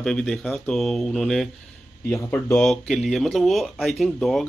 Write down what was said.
पे भी देखा तो उन्होंने यहाँ पर डॉग के लिए, मतलब वो I think dog.